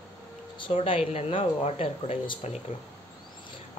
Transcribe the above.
Soda இல்லைன்னா water கூட use பண்ணிக்கலாம்.